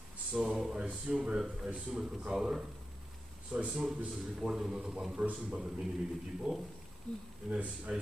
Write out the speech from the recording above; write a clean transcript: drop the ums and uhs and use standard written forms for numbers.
So I assume that co-color. So I assume that this is recording not of one person but of many, many people. And I